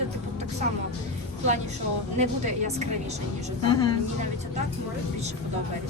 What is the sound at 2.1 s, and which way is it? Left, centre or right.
Speech, centre.